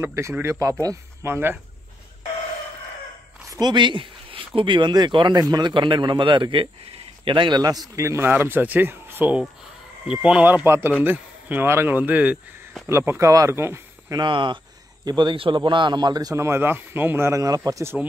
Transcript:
Updation video பார்ப்போம் வாங்க. Scooby வந்து குவாரண்டைன் பண்ணது குவாரண்டைன் பண்ண மாதிரி தான் இருக்குது. இடங்கள் எல்லாம் க்ளீன் பண்ண ஆரம்பிச்சாச்சு. ஸோ இங்கே போன வாரம் பார்த்ததுலேருந்து இந்த வாரங்கள் வந்து நல்லா பக்காவாக இருக்கும். ஏன்னா இப்போதைக்கு சொல்லப்போனால் நம்ம ஆல்ரெடி சொன்ன மாதிரி தான் நோம்பு நேரங்களால பர்ச்சேஸ் ரொம்ப.